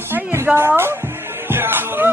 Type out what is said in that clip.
There you go.